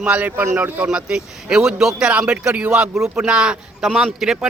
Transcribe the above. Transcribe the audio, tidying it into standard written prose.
હિમાલય પણ નડતો નથી. એવું જ ડૉક્ટર આંબેડકર યુવા ગ્રુપના તમામ 53.